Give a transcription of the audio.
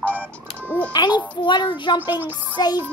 Any water jumping save.